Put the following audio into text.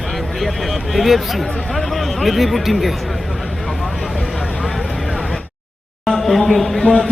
এবিএফসি মেদিনীপুর টিমকে।